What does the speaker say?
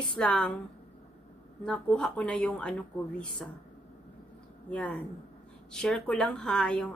Lang, nakuha ko na yung ano ko, visa. Yan. Share ko lang ha yung